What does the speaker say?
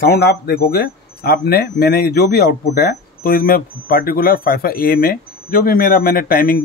Sound आप देखोगे, आपने मैंने जो भी आउटपुट है तो इसमें पर्टिकुलर 5A में जो भी मेरा मैंने टाइमिंग।